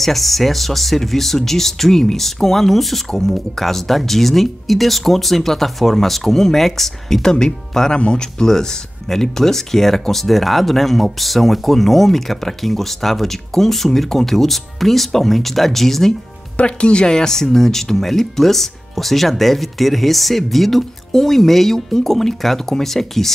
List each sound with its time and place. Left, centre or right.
0.0 s speech: centre
16.5 s speech: left; by 23.3 s centre